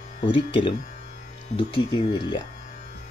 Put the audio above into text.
ഒരിക്കലും ദുഃഖിക്കുകയില്ല.